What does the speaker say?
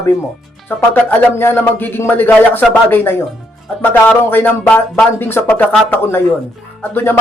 Mo. Sapagkat alam niya na magiging maligaya ka sa bagay na yon at magkakaroon kayo ng bonding sa pagkakataon na yon. At doon niya